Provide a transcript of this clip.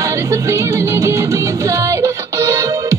It's a feeling you give me inside.